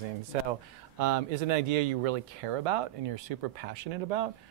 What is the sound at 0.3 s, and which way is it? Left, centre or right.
Speech, right.